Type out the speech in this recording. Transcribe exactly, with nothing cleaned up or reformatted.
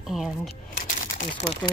And this worked really